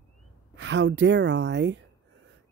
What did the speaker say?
How dare I?